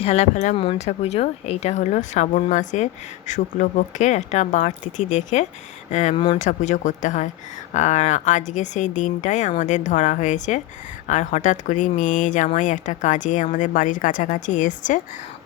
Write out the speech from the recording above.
হেলাফেলা মনসা পুজো, এইটা হলো শ্রাবণ মাসের শুক্লপক্ষের একটা বার তিথি দেখে মনসা পুজো করতে হয়। আর আজকে সেই দিনটাই আমাদের ধরা হয়েছে। আর হঠাৎ করেই মেয়ে জামাই একটা কাজে আমাদের বাড়ির কাছাকাছি এসছে।